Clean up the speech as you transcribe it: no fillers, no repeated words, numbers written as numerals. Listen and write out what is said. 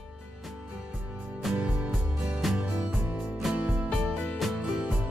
(no speech)